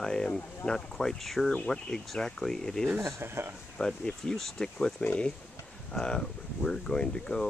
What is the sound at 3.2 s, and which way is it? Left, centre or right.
Speech, right.